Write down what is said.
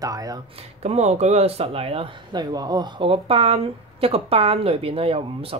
大啦。咁我舉個實例啦，例如話哦，我個班一個班裏邊咧有50。